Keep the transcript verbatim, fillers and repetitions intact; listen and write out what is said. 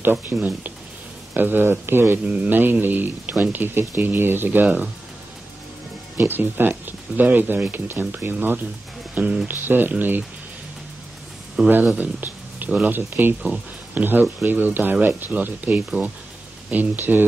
Document of a period mainly twenty, fifteen years ago. It's in fact very, very contemporary and modern, and certainly relevant to a lot of people, and hopefully will direct a lot of people into.